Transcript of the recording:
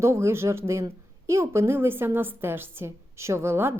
Довгий жердин і опинилися на стежці, що вела.